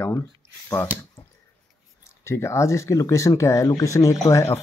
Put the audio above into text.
Town पास। ठीक है, आज इसकी लोकेशन क्या है? लोकेशन एक तो है।